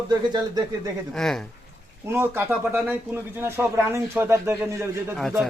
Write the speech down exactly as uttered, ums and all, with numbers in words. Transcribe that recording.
দেখে চাইলে দেখে দেখে দেবো। হ্যাঁ। কোনো কাটা পাটা নাই, কোনো কিছু নাই, সব রানিং ছয় দাঁত দেখে নিয়ে যাবে, যেটা দু দাঁত। আচ্ছা।